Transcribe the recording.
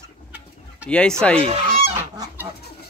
E é isso aí.